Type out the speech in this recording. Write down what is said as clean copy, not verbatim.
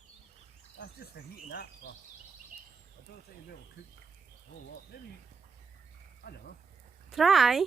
That's just for heating up, but I don't think you'll be able to cook a whole lot. Maybe, I don't know. Try.